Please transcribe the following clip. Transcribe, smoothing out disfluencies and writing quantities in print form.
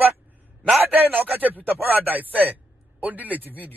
Na adɛn na woka kyerɛ Peter Paradise sɛ ɔndelete video?